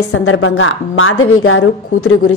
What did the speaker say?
సందర్భంగా మాధవి గారు కూతురి గురించి.